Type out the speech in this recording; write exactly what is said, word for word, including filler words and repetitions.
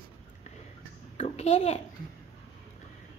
Go get it.